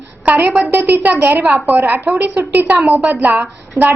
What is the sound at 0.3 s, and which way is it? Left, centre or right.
A woman's voice, right.